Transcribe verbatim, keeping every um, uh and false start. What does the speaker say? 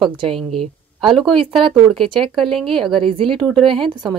पक जाएंगे। आलू को इस तरह तोड़ के चेक कर लेंगे, अगर इजीली टूट रहे हैं तो समझ।